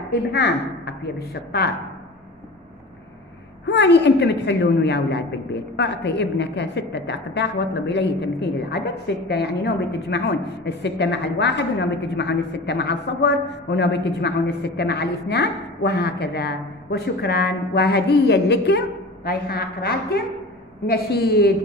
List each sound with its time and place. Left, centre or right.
0.1 s a woman's voice: left
3.6 s a woman's voice: left